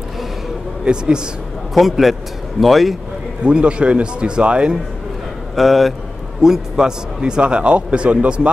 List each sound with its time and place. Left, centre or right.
0.8 s a man's voice: centre
1.7 s a man's voice: centre
3.4 s a man's voice: right
5.6 s a man's voice: centre
6.4 s a man's voice: centre